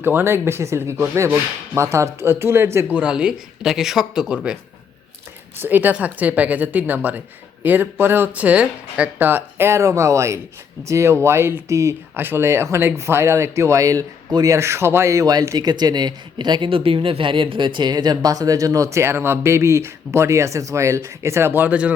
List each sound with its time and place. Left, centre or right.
0.0 s speech: right
2.8 s speech: centre
5.6 s speech: right
9.1 s speech: right
12.1 s speech: right
15.5 s speech: right
17.7 s speech: right